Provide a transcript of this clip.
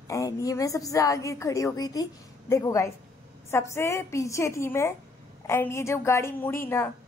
And ये मैं सबसे आगे खड़ी हो गई थी। देखो गाइस, सबसे पीछे थी मैं, एंड ये जब गाड़ी मुड़ी ना।